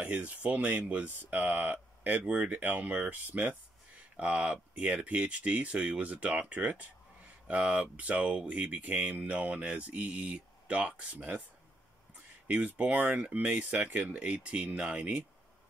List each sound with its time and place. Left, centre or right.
0.0 s speech: right
12.4 s speech: right